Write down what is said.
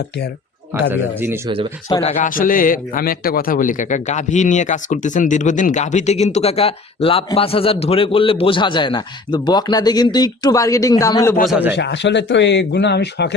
টাকার আচ্ছা, জিনিস হয়ে যাবে। তো কাকা আসলে আমি একটা কথা বলি কাকা, গাভী নিয়ে কাজ করতেছেন দীর্ঘদিন, গাভীতে কিন্তু কাকা লাভ 5,000 ধরে করলে বোঝা যায় না, কিন্তু বকনাতে কিন্তু একটু বার্গেটিং দাম হলে বোঝা যায়। আসলে তো এগুলো আমি শখে।